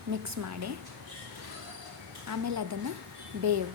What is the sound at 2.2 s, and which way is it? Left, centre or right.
Speech, right.